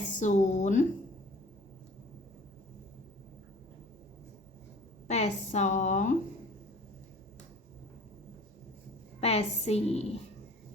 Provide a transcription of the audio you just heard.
0 82 84